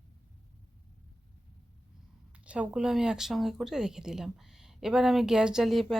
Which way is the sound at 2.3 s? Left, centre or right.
Centre.